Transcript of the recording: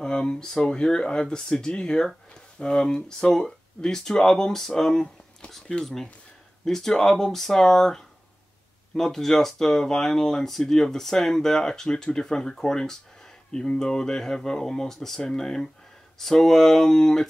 So here I have the CD here. So these two albums, excuse me, these two albums are not just vinyl and CD of the same, they are actually two different recordings, even though they have almost the same name. So